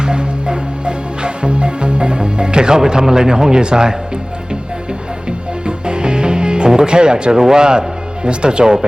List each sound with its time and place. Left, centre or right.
0.0 s music: right
5.6 s music: right
7.5 s speech: right